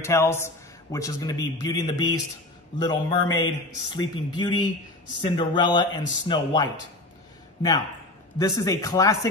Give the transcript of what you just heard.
Tales, which is going to be Beauty and the Beast, Little Mermaid, Sleeping Beauty, Cinderella, and Snow White. Now, this is a classic.